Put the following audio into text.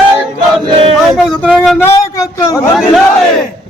కాంపల్లి సత్యనారాయణ గారి నాయకత్వం.